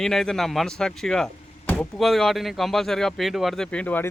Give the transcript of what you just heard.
నేనైతే నా మనసాక్షిగా ఒప్పుకోదు కాబట్టి నేను కంపల్సరీగా పెయింట్ పడితే పెయింట్ పడి.